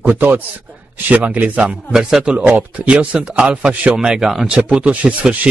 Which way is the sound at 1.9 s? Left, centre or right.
Centre.